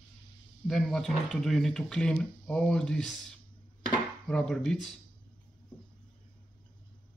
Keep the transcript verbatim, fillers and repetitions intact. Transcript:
Then what you need to do, you need to clean all these rubber bits.